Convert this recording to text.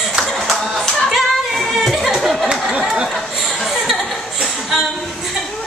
Got it!